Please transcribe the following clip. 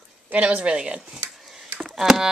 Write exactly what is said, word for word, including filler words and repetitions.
And it was really good. Um,